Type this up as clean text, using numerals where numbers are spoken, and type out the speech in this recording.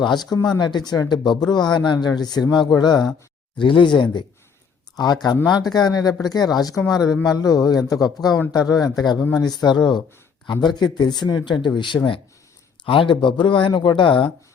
రాజ్ కుమార్ నటించినటువంటి బబ్రువాహన అనేటువంటి సినిమా కూడా రిలీజ్ అయింది. ఆ కర్ణాటక అనేటప్పటికే రాజ్ కుమార్ అభిమానులు ఎంత గొప్పగా ఉంటారో, ఎంతగా అభిమానిస్తారో అందరికీ తెలిసినటువంటి విషయమే. అలాంటి బబ్రువాహన కూడా